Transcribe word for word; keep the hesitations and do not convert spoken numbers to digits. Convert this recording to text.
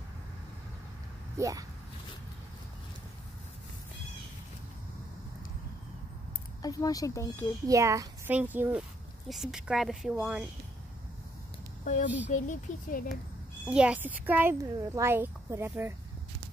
Yeah. I just want to say thank you. Yeah, thank you. You subscribe if you want. But it'll be greatly appreciated. Yeah, subscribe or like, whatever.